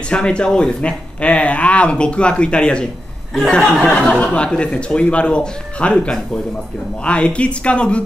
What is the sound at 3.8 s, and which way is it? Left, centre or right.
A man's voice, centre.